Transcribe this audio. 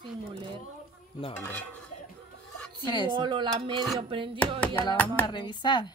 Sin moler. No, hombre. Sí, bolo, la medio prendió y ya la vamos a revisar.